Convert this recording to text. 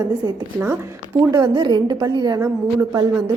வந்து சேர்த்துக்கலாம். பூண்டு வந்து 2 பல் இல்லைன்னா 3 பல் வந்து.